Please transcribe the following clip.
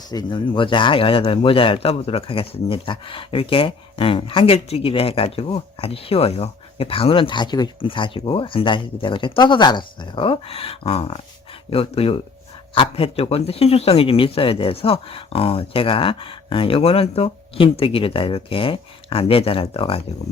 수 있는 모자, 여자들 모자를 떠보도록 하겠습니다. 이렇게 한길뜨기를 해가지고 아주 쉬워요. 방울은 다시고 싶으면 다시고 안 다셔도 되고 제가 떠서 달았어요. 요 앞에 쪽은 또 신축성이 좀 있어야 돼서 제가 요거는 또 긴뜨기로 다 이렇게 네 단을 떠가지고.